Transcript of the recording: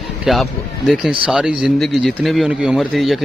कि आप देखें सारी ज़िंदगी जितनी भी उनकी उम्र थी।